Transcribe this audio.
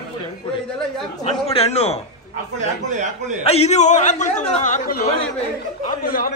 ಹಣ್ಣು ಕೊಡಿ, ಹಣ್ಣು. ಇದು.